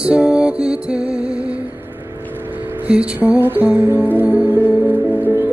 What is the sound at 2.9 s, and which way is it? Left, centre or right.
Music, centre.